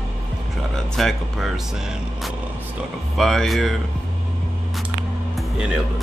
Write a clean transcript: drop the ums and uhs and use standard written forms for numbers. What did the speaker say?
Try to attack a person or start a fire, any of the